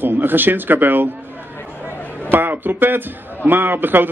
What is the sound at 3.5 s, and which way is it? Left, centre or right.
Speech, right.